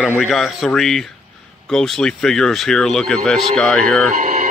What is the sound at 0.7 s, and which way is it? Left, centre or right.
Speech, centre.